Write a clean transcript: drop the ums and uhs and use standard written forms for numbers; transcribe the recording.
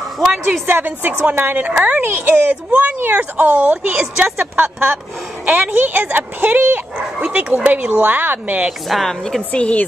127619, and Ernie is 1 year old. He is just a pup pup, and he is a pitty, we think maybe lab mix. You can see he's